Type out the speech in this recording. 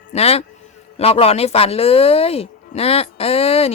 นะ หลอกหลอนในฝันเลยนะ เออ